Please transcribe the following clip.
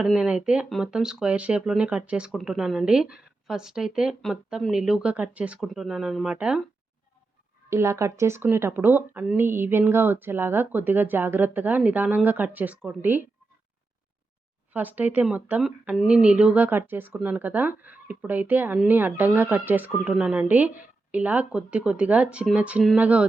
నేనైతే మొత్తం square షేప్లోనే cut చేసుకుంటున్నానండి. ఫస్ట్ అయితే మొత్తం నిలువుగా కట్ చేసుకుంటున్నాను అనమాట. ఇలా కట్ చేసుకునేటప్పుడు అన్నీ ఈవెన్గా వచ్చేలాగా కొద్దిగా జాగ్రత్తగా నిదానంగా కట్ చేసుకోండి. ఫస్ట్ అయితే మొత్తం అన్నీ నిలువుగా కట్ చేసుకున్నాను కదా, ఇప్పుడైతే అన్నీ అడ్డంగా కట్ చేసుకుంటున్నానండి. ఇలా కొద్ది కొద్దిగా చిన్న చిన్నగా.